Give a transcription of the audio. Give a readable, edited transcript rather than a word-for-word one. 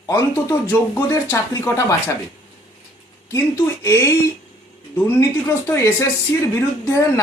অন্তত যোগ্যদের চাকরি কটা বাঁচাবে। কিন্তু এই দুর্নীতিগ্রস্ত এসএসসির বিরুদ্ধে।